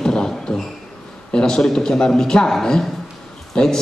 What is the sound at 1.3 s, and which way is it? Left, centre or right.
A man's voice, centre.